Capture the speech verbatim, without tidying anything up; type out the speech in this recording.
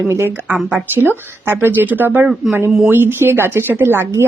মিলে আম পাড়ছিল। তারপরে জেঠুটা আবার মানে মই দিয়ে গাছের সাথে লাগিয়ে।